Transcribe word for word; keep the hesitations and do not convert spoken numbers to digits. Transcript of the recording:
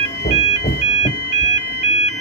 (no speech)